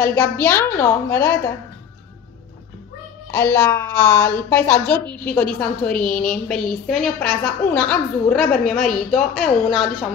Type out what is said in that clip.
Il gabbiano, vedete? È il paesaggio tipico di Santorini, bellissima. Ne ho presa una azzurra per mio marito e una, diciamo,